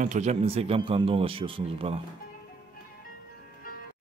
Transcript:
Hocam Instagram kanalından ulaşıyorsunuz bana.